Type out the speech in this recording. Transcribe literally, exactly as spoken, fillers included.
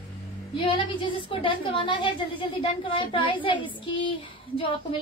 ये वाला भी जिस जिसको डन करवाना है जल्दी जल्दी डन करवाएं। प्राइस है इसकी जो आपको मिल।